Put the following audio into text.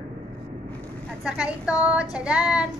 At saka ito, tsadan!